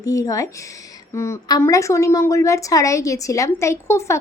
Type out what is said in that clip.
ভিড় হয়। আমরা শনি মঙ্গলবার ছাড়াই গেছিলাম, তাই খুব ফাঁকা।